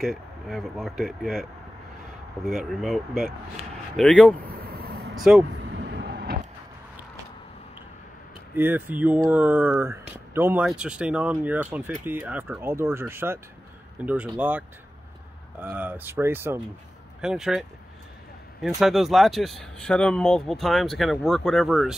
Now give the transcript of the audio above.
It. I haven't locked it yet. I'll do that remote, but there you go. So if your dome lights are staying on in your F-150 after all doors are shut and doors are locked, spray some penetrant inside those latches, shut them multiple times to kind of work whatever is